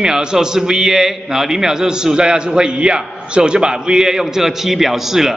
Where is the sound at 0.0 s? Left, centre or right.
Centre.